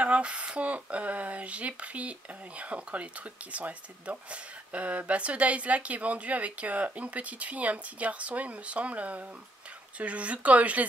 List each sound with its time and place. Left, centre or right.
0.0 s speech: right